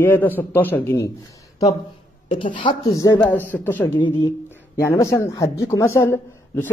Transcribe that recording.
زيادة 16 جنيه. طب تتحط إزاي بقى ال 16 جنيه دي؟ يعني مثلا هديكم مثل.